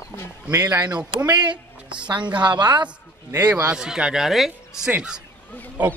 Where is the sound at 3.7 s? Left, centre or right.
Centre.